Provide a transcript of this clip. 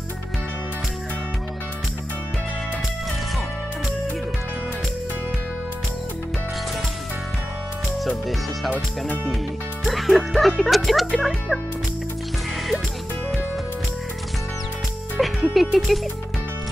So this is how it's gonna be.